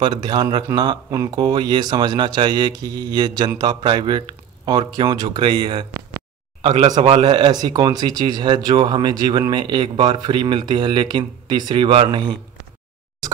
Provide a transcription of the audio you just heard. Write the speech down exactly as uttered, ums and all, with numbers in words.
पर ध्यान रखना, उनको ये समझना चाहिए कि ये जनता प्राइवेट और क्यों झुक रही है। अगला सवाल है, ऐसी कौन सी चीज़ है जो हमें जीवन में एक बार फ्री मिलती है लेकिन तीसरी बार नहीं?